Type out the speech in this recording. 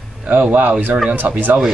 Oh wow, he's already on top. He's already